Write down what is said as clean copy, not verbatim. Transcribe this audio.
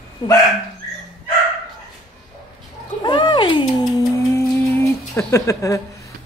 Hi!